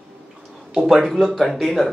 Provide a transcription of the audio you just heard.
वो particular container.